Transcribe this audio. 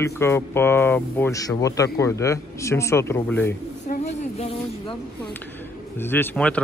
Только побольше. Вот такой, да? 700 рублей. Все равно здесь дороже, да, выходит? Здесь метр.